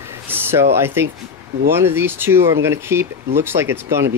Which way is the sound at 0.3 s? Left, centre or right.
Centre.